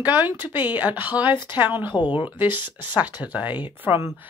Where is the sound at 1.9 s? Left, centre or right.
Left.